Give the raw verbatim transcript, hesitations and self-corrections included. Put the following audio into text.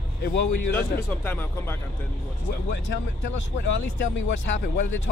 And what will you let Just give me some time. I'll come back and tell you what. What, what, tell me, tell us what, or at least tell me what's happened. What are they talking?